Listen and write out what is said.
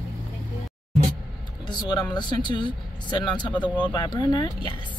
This is what I'm listening to, Sitting on Top of the World by Burner. Yes.